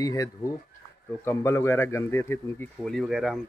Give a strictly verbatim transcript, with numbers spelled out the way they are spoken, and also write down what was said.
है धूप, तो कंबल वगैरह गंदे थे तो उनकी खोली वगैरह हम।